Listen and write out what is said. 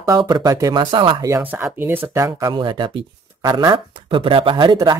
Atau berbagai masalah yang saat ini sedang kamu hadapi. Karena beberapa hari terakhir